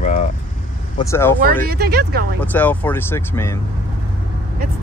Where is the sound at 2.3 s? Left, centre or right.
Centre.